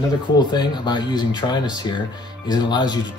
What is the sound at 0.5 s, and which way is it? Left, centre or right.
Speech, centre.